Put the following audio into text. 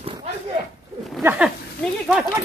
右こい。